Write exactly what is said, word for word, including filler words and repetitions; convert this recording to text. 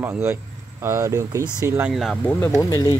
Mọi người. Ờ, đường kính xi lanh là bốn mươi bốn mi li.